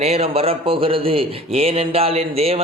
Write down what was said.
நேரம் வரப்போகிறது. ஏனென்றால் என் தேவன்.